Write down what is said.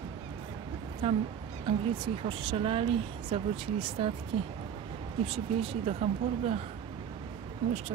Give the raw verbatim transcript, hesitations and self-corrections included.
Tam Anglicy ich ostrzelali, zawrócili statki i przywieźli do Hamburga. Jeszcze.